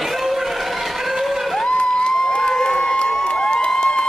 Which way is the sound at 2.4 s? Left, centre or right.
Left.